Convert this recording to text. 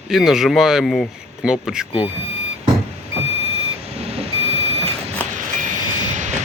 І нажимаємо кнопочку.